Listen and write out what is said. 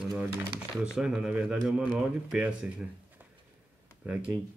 Manual de instruções não, na verdade é um manual de peças, né? Para quem